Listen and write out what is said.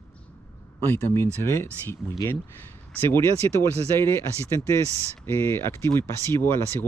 Ahí también se ve, sí, muy bien. Seguridad, 7 bolsas de aire, asistentes activo y pasivo a la seguridad.